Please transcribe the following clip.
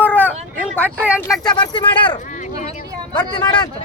ಹಿಂಗ್ ಕೊಟ್ರೆ 8 ಲಕ್ಷ ಭರ್ತಿ ಮಾಡ್ಯಾರ, ಭರ್ತಿ ಮಾಡಂತ.